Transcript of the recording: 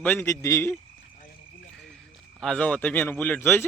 બંધ કરી દેવી. આ જો તમે એનું બુલેટ જોઈ.